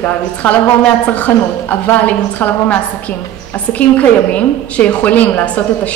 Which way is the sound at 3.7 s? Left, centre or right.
Left.